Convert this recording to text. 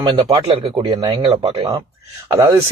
நம்ம இந்த பாட்டில் இருக்கக்கூடிய நயங்களை பார்க்கலாம். அதாவது